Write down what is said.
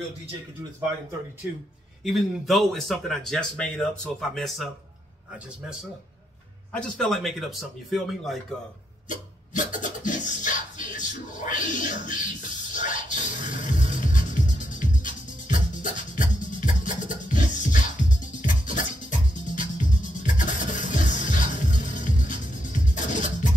Real DJ Can Do This Volume 32. Even though it's something I just made up, so if I mess up, I just mess up. I just felt like making up something, you feel me? Like, This stuff is really fresh.